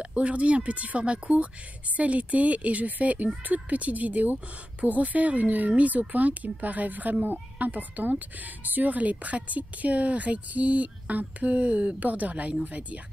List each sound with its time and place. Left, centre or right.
0.0 s speech: right